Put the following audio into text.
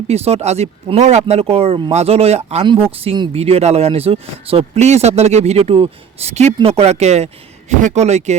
পিছত আজি পুনৰ আপোনালোকৰ মাজলৈ আনবক্সিং ভিডিঅ' এটা লৈ আনিছোঁ। চ' প্লিজ আপোনালোকে ভিডিঅ'টো স্কিপ নকৰাকৈ শেষলৈকে।